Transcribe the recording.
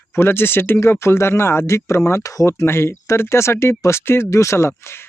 फुलाची सेटिंग किंवा फुलधारणा अधिक प्रमाणात होत नाही. तर त्यासाठी 35 दिवसाला.